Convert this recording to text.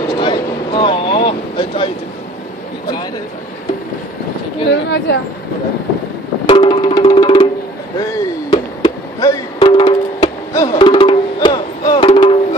Oo. Hey. Hey.